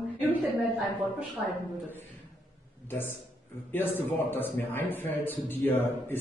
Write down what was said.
Wie du mich denn in einem Wort beschreiben würdest. Das erste Wort, das mir einfällt zu dir, ist